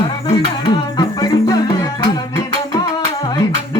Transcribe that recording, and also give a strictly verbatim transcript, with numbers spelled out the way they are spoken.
அப்படி சொல்லு. பலவிதமாய் வந்து.